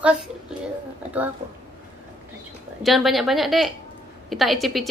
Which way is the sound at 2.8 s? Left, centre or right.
Centre.